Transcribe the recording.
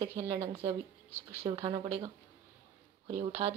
खेलना ढंग से। अभी इस पर से उठाना पड़ेगा और ये उठा।